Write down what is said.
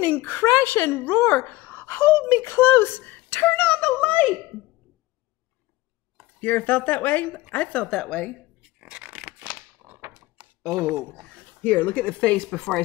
Crash and roar. Hold me close. Turn on the light. You ever felt that way? I felt that way. Oh, here, look at the face before I